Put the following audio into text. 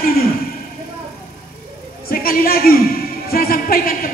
Ini. Sekali lagi saya sampaikan.